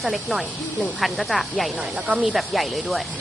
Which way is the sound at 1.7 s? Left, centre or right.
Centre.